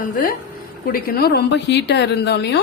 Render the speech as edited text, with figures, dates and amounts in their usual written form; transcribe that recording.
வந்து குடிக்கணும். ரொம்ப ஹீட்டாக இருந்தாலையும்.